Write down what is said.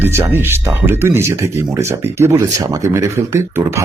জানিস তাহলে তুই নিজে থেকেই মরে যাবি। কে বলেছে আমাকে মেরে ফেলতে? তোর